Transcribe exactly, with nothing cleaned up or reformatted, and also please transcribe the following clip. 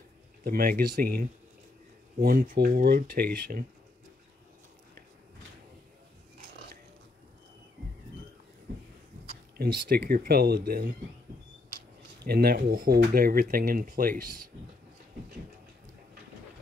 the magazine, one full rotation. And stick your pellet in, and that will hold everything in place.